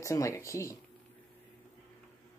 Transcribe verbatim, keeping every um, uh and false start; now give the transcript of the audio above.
It's in like a key.